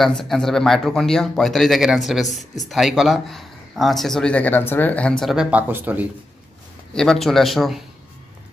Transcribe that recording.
Answer হবে mitochondria. 45 দাগের answer হবে স্থায়ী কলা। 46 দাগের অ্যান্সার হবে পাকস্থলী। এবার চলে আসো।